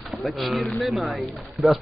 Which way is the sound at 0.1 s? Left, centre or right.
Centre.